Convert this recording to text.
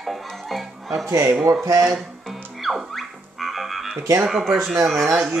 Okay, warp pad. Mechanical personnel may not use.